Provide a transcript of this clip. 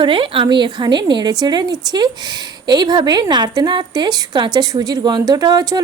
আমি এখানে নেড়ে চেড়ে নিচ্ছি। এইভাবে নাড়তে নাড়তে কাঁচা সুজির গন্ধটাও চলে।